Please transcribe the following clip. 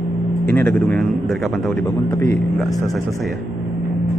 Ini ada gedung yang dari kapan tahu dibangun tapi nggak selesai-selesai ya.